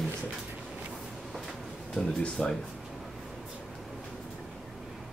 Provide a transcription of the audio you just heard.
Turn to this side.